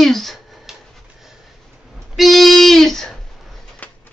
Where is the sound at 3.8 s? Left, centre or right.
Centre.